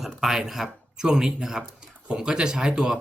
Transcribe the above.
ถัดไปนะครับ ช่วงนี้นะครับ ผมก็จะใช้ตัว